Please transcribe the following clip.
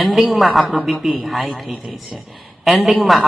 એન્ડિંગમાં આપણું BP high થઈ જાય છે. એન્ડિંગમાં.